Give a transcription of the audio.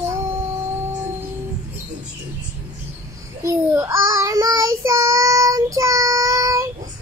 You are my sunshine.